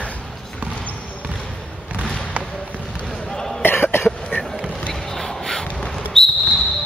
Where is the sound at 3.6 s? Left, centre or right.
Left.